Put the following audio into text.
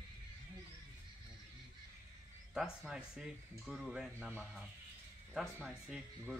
Tasmai Sri Guruve Namaha. Tasmai Sri Guru.